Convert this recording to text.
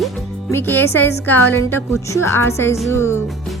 మీకు ఏ సైజు కావాలంటే కుచ్చు ఆ సైజు.